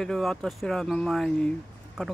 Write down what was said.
る私らの前に。